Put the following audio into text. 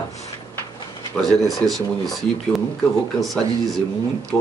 Para gerenciar esse município, eu nunca vou cansar de dizer muito.